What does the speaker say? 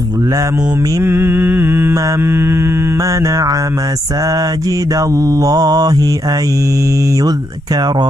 أظلم ممن منع مساجد الله أن يذكر.